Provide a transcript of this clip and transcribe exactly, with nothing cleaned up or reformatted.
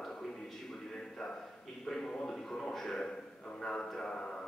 Quindi il cibo diventa il primo modo di conoscere un'altra.